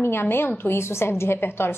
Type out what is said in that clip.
Encaminhamento, e isso serve de repertório.